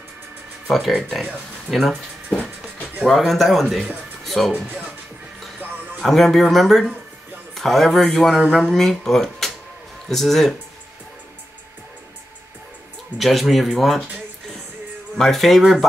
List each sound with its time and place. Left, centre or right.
0.7 s speech: centre
3.1 s speech: centre
4.2 s music: centre
4.5 s speech: right
6.0 s speech: centre
13.2 s speech: centre
15.1 s speech: centre